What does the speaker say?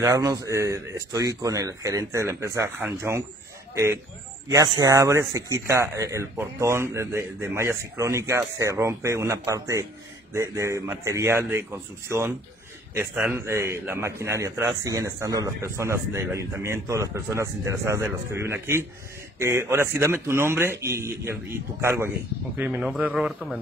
Estoy con el gerente de la empresa Han Jong. Ya se abre, se quita el portón de malla ciclónica, se rompe una parte de material de construcción. Están la maquinaria atrás, siguen estando las personas del ayuntamiento, las personas interesadas de los que viven aquí. Ahora sí, dame tu nombre y tu cargo aquí. Ok, mi nombre es Roberto Mendoza.